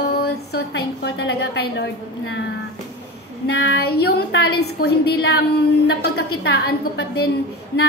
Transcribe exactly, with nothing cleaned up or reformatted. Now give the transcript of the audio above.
So thankful talaga kay Lord na na yung talents ko hindi lang napagkakitaan ko pa din na.